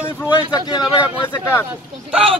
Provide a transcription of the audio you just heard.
Influencia aquí en La Vega con ese caso. Todo.